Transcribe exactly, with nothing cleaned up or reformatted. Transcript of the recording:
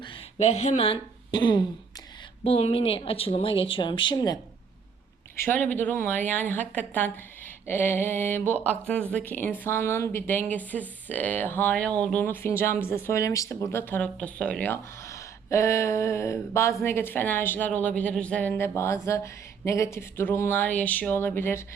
Ve hemen bu mini açılıma geçiyorum. Şimdi şöyle bir durum var. Yani hakikaten e, bu aklınızdaki insanın bir dengesiz e, hali olduğunu fincan bize söylemişti. Burada tarot da söylüyor. E, bazı negatif enerjiler olabilir üzerinde, bazı negatif durumlar yaşıyor olabilir.